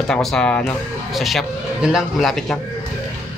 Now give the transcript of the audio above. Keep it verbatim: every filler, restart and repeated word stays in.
Ako sa ano, sa shop. Doon lang, malapit lang.